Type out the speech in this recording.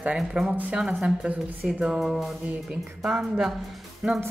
Era in promozione sempre sul sito di Pink Panda. Non